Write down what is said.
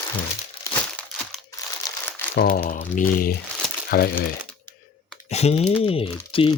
ก็มีอะไรเอ่ย จี้